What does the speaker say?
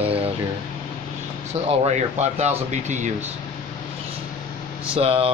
Out here. So, oh, right here, 5,000 BTUs. So.